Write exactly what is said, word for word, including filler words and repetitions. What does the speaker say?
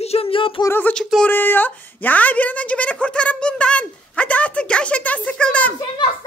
Diyeceğim ya, Poyraz da çıktı oraya ya. Ya bir an önce beni kurtarın bundan. Hadi artık gerçekten sıkıldım. Senin.